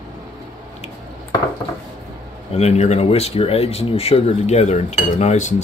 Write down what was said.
And then you're going to whisk your eggs and your sugar together until they're nice and